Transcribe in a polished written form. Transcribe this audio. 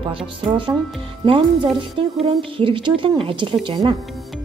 Боловсруулан 8 зорилтын хүрээнд хэрэгжүүлэн ажиллаж байна.